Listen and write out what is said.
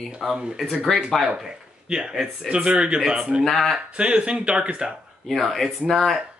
It's a great biopic. Yeah, it's a very good biopic. It's not. Think Darkest Hour. You know, it's not.